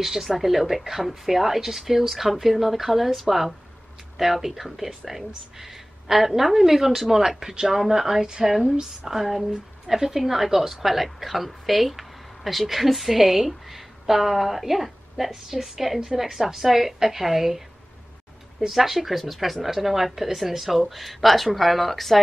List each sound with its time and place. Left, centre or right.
0.0 s a woman's voice: centre
18.7 s a woman's voice: centre
20.9 s speech: centre